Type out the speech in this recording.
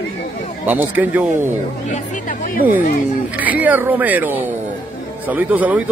Vamos, Kenyo. Munguía Romero. Saluditos, saluditos.